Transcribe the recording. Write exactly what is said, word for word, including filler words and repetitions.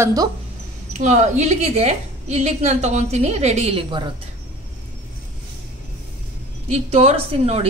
ಬಂದು ಇಲ್ಲಿಗಿದೆ, ಇಲ್ಲಿಗೆ ನಾನು ತಗೊತೀನಿ, ರೆಡಿ ಇಲ್ಲಿಗೆ ಬರುತ್ತೆ. ಈಗ ತೋರಿಸ್ತೀನಿ ನೋಡಿ.